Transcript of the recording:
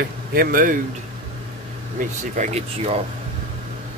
It moved. Let me see if I can get you all.